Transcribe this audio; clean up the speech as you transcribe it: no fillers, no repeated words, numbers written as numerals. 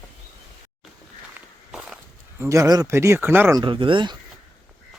இங்கே ஒரு பெரிய கிணறு ஒன்று இருக்குது.